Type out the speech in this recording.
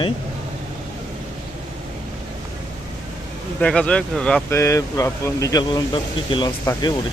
দেখা যাক রাত বিকেল পর্যন্ত কী কী লঞ্চ থাকে।